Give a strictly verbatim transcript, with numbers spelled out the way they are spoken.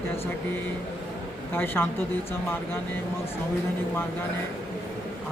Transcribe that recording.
त्यासाठी काय शांततेच्या मार्गाने, मग संवैधानिक मार्गाने.